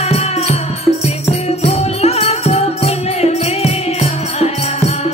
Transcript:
शिव भोला गोकुल में आया।